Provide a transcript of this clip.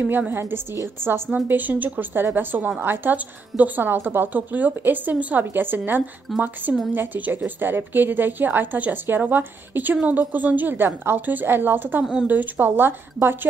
Kimya mühəndisliyi ixtisasının 5-ci kurs tələbəsi olan Aytac 96 bal toplayıb, esse müsabiqəsindən maksimum nəticə göstərib. Qeyd edək ki, Aytac Əsgərova 2019-cu ildə 656,3 balla Bakı.